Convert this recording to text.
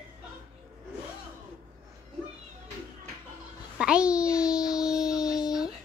Bye.